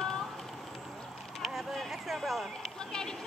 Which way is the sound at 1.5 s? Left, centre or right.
Centre.